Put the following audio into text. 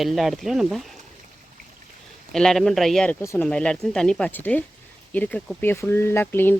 எல்லா இடத்துலையும் நம்ம எல்லா இடமும் ட்ரையாக இருக்குது. ஸோ நம்ம எல்லா இடத்துலையும் தண்ணி பாய்ச்சிட்டு இருக்கிற குப்பையை ஃபுல்லாக க்ளீன்.